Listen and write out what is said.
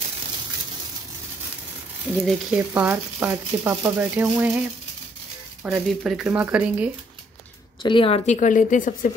ये देखिए पार्थ, पार्थ के पापा बैठे हुए हैं और अभी परिक्रमा करेंगे। चलिए आरती कर लेते हैं सबसे।